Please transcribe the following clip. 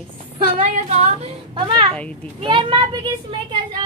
Mama, you go. Mama, Tayo dito. Me and my biggest makers.